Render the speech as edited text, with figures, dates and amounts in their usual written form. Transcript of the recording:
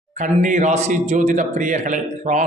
கன்னி ராசி ஜோதிட பிரியர்களை,